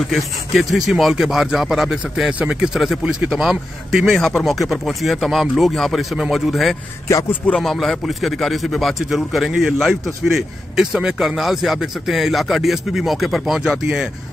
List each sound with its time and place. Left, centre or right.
0.1 s a man's voice: centre
2.3 s speech: centre
3.3 s a man's voice: centre
4.2 s a man's voice: centre